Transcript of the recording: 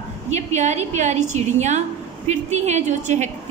ये प्यारी प्यारी चिड़ियाँ फिरती हैं जो चहकती।